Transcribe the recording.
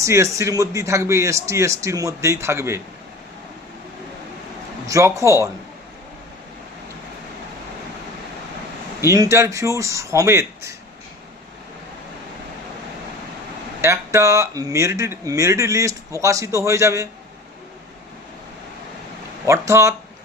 এসসির মধ্যেই থাকবে, এসটি এসটির মধ্যেই থাকবে। যখন ইন্টারভিউ সমেত একটা মেরিট লিস্ট প্রকাশিত হয়ে যাবে, অর্থাৎ।